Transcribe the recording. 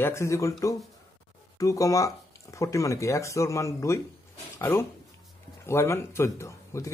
X is equal to 2, 14 মানে কি? এক্সৰ মান 2 আৰু ৱাইৰ মান 14। গতিকে।